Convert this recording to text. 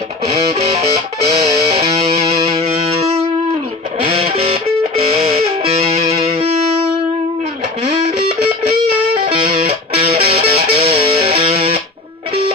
(no speech)